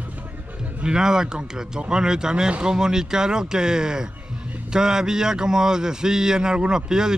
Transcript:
Ni nada en concreto. Bueno, y también comunicaros que todavía, como decía en algunos periódicos,